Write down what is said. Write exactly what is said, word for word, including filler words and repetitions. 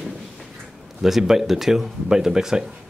Does it bite the tail? Bite the backside?